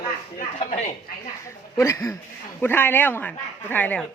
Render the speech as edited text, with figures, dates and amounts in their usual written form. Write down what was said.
ทำไม กูถ่ายแล้วมั้งกูถ่ายแล้ว